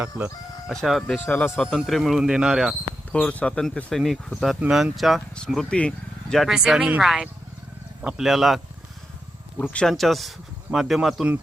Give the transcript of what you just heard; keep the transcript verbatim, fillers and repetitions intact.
टाकलं. अशा देशाला स्वातंत्र्य मिळवून देणाऱ्या थोर स्वातंत्र्य सैनिक हुतात्म्यांच्या स्मृती ज्या ठिकाणी Resuming ride. आपल्याला वृक्षांच्या स- माध्यमातून.